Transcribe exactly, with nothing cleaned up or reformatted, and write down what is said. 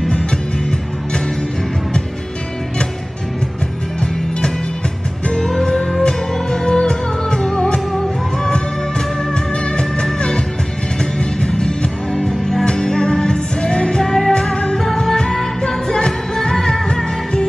Katakanlah sekarang bahwa kau tak bahagia.